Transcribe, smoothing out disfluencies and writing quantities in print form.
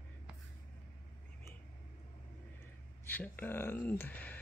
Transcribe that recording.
Charan.